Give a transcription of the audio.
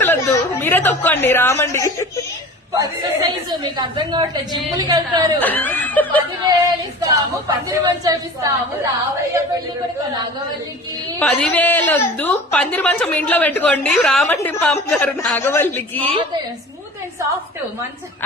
వద్దు, మీరే తొక్కండి రామండి. ఎక్సర్సైజ్ మీకు అర్థం కావట్లేదు, జిమ్ములకి వెళ్తారు. 10,000 ఇస్తాము, పందిరి మంచం ఇస్తాము, రావయ్య పెళ్లి కొడుకు నాగవల్లికి. 10,000 వద్దు, పందిరి మంచం ఇంట్లో పెట్టుకోండి, రామండి మామగారు నాగవల్లికి. Smooth and soft మంచం.